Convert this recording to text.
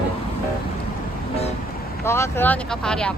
너가 그러니까 발이 아파.